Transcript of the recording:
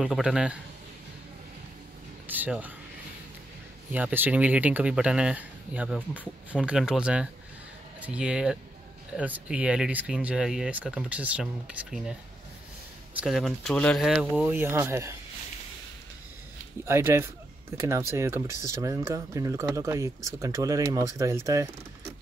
का बटन है। अच्छा, यहाँ पे steering wheel heating का भी बटन है। यहाँ पे फ़ोन के कंट्रोल्स हैं। अच्छा, ये LED screen जो है ये इसका कंप्यूटर सिस्टम की स्क्रीन है। उसका जो कंट्रोलर है वो यहाँ है। I drive के नाम से कंप्यूटर सिस्टम है इनका, प्रीमियम वालों का। ये इसका कंट्रोलर है, ये माउस की तरह हिलता है।